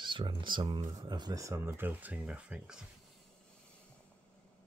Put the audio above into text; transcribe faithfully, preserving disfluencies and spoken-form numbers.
Just run some of this on the built-in graphics.